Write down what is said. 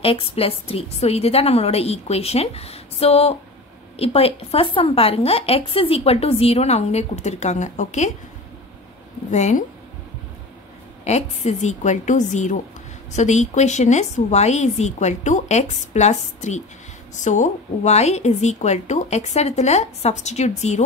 X plus 3. So இதுதான் நம்மளோட equation. So இப்போ first sum பாருங்க, x is equal to 0 அவங்களே கொடுத்துருக்காங்க. Okay, when x is equal to 0, so the equation is y is equal to x plus 3. So y is equal to x இடத்துல substitute 0.